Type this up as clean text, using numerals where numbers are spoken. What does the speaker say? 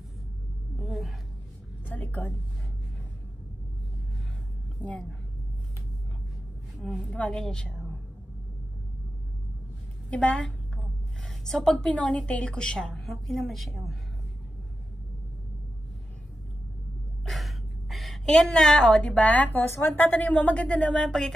Sa likod. Yan. Gumaganyan siya. Oh. Diba? Oh. So, pag pinonytail ko siya, okay naman siya. Oh. Ayan na, oh, diba? So, kung tatanungin mo, maganda naman pag